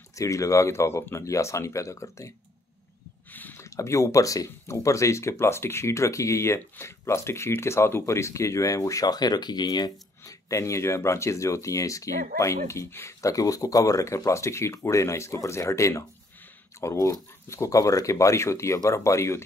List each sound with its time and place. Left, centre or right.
0.1 s speech: left
3.3 s a sound: left
3.5 s speech: left
9.0 s speech: left
10.2 s speech: left